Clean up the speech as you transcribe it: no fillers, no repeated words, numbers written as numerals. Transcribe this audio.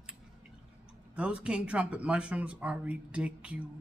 Those King Trumpet mushrooms are ridiculous.